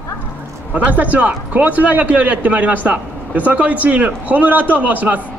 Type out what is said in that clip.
私たちは高知大学よりやってまいりましたよさこいチームホムラと申します。